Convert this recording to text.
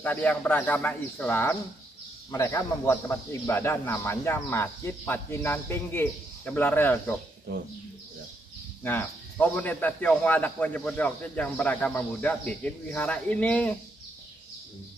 Tadi yang beragama Islam, mereka membuat tempat ibadah namanya Masjid Pacinan Tinggi, sebelah rel tuh. Betul. Nah, komunitas Tionghoa anak menyebut yang beragama Buddha bikin wihara ini.